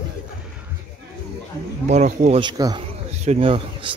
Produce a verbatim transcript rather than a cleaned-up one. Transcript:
Барахолочка сегодня.